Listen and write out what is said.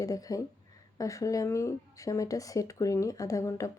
দেখাই। আসলে আমি সেমাইটা সেট করিনি, আধা ঘন্টা।